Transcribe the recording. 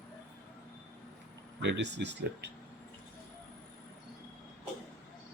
Ladies slate.